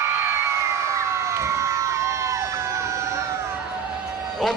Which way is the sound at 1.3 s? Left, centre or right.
Right.